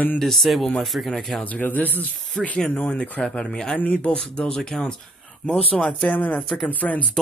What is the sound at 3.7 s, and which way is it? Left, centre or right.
Speech, left.